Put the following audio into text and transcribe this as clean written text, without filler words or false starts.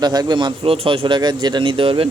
থাকবে মাত্র 600 টাকায়, যেটা নিতে পারবেন।